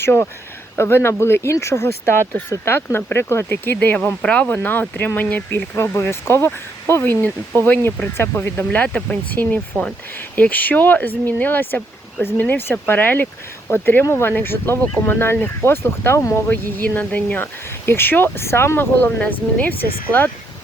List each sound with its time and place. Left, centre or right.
0.0 s speech: left
4.2 s speech: centre
4.4 s speech: left
5.7 s speech: left
8.9 s speech: centre